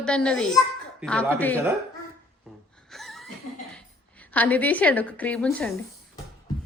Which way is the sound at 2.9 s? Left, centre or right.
Centre.